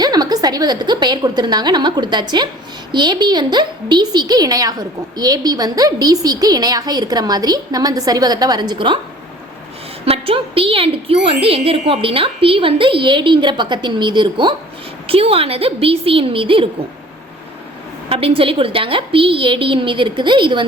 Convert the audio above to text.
நமக்கு சரிவகத்துக்கு பெயர் கொடுத்துருந்தாங்க, நம்ம கொடுத்தாச்சு. ஏபி வந்து டிசிக்கு இணையாக இருக்கும். ஏபி வந்து டிசிக்கு இணையாக இருக்கிற மாதிரி நம்ம இந்த சரிவகத்தை வரைஞ்சுக்கிறோம். மற்றும் B and Q வந்து எங்கே இருக்கும் அப்படின்னா பி வந்து ஏடிங்கிற பக்கத்தின் மீது இருக்கும், கியூ ஆனது பிசியின் மீது இருக்கும் அப்படின்னு சொல்லி கொடுத்துட்டாங்க. பி ஏடியின் மீது இருக்குது, இது வந்து.